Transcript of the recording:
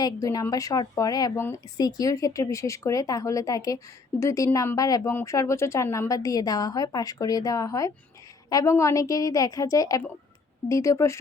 1-2 number short পড়ে এবং secure ক্ষেত্রে বিশেষ করে, তাহলে তাকে 2-3 নাম্বার এবং সর্বোচ্চ 4 নাম্বার দিয়ে দেওয়া হয়, পাশ করিয়ে দেওয়া হয়। এবং অনেকেরই দেখা যায় এবং দ্বিতীয় প্রশ্ন।